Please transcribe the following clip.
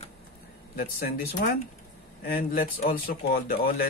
Let's send this one. And let's also call the OLED.